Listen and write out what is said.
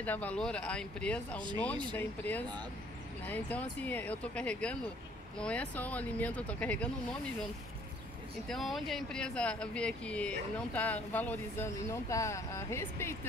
Dar valor à empresa, ao nome da empresa. Claro. Né? Então, assim, eu estou carregando, não é só o alimento, eu estou carregando o nome junto. Então, onde a empresa vê que não está valorizando e não está respeitando.